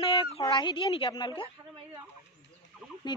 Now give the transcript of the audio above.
খৰাহী দিয়ে নেকি আপোনালোকে?